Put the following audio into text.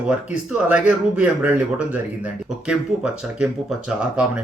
Work ఇస్తూ అలాగే ruby emerald ఇవ్వడం జరిగిందండి. ఒక కెంపు పచ్చ, కెంపు పచ్చ ఆ కాంబినేషన్.